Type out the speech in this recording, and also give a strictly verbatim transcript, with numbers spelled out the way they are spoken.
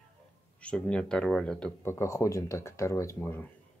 Чтобы не оторвали, а то пока ходим, так оторвать можем.